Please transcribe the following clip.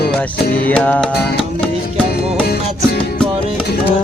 আসিয়া। আমি কেমন আছি পরের।